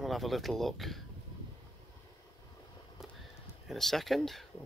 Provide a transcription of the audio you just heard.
We'll have a little look in a second. We'll